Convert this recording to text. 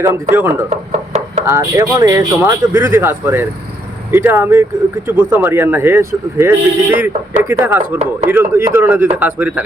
দ্বিতীয় খণ্ড। আর এখন এ সমাজ বিরোধী কাজ করে, এটা আমি কিছু বুঝতে পারি আর না। হে বিজেপির কিতা কাজ করবো এই ধরনের যদি কাজ করে থাকে।